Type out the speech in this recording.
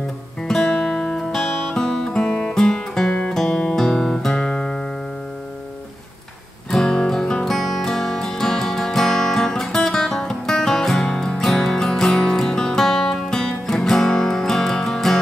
(no speech)